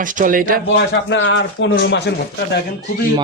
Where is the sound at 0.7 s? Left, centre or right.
Left.